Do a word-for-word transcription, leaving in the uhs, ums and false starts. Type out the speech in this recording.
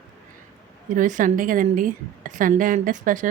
ఈరోజు సండే కదండి. సండే అంటే స్పెషల్.